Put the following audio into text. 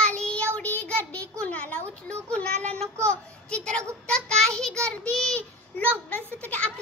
आली एवढी गर्दी, कुणाला उचलू कुणाला नको. चित्रगुप्त, काही गर्दी. लॉकडाऊन.